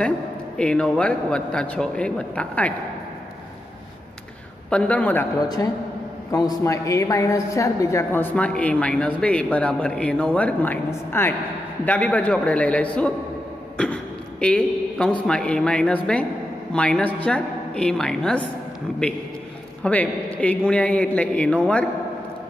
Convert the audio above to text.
એનો વર્ગ વત્તા 6 એ વત્તા 8. 15મો દાખલો છે. કૌંસમાં એ માઇનસ 4, બીજા કૌંસમાં એ માઇનસ 2 બરાબર એનો વર્ગ માઇનસ 8. ડાબી બાજુ આપણે લઈ લઈશું એ કૌંસમાં એ માઇનસ 2 માઇનસ 4 એ માઇનસ 2. હવે એ ગુણ્યા એ એટલે એનો વર્ગ.